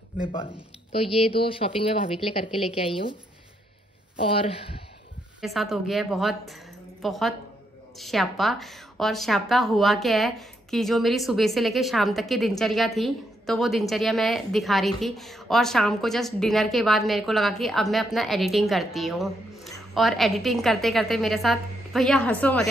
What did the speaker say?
नेपाली। तो ये दो शॉपिंग मैं भाभी के लिए करके लेके आई हूँ। और के साथ हो गया है बहुत बहुत श्यापा। और श्यापा हुआ क्या है कि जो मेरी सुबह से लेके शाम तक की दिनचर्या थी तो वो दिनचर्या मैं दिखा रही थी, और शाम को जस्ट डिनर के बाद मेरे को लगा कि अब मैं अपना एडिटिंग करती हूँ। और एडिटिंग करते करते मेरे साथ, भैया हंसो मत।